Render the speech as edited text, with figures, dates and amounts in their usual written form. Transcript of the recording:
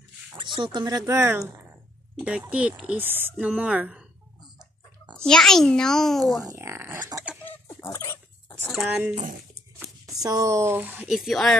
So, camera girl, their teeth is no more. Yeah, I know. Yeah. It's done. So, if you are